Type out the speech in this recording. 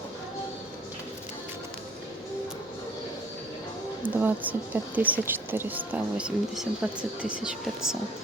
25 480, 20 500.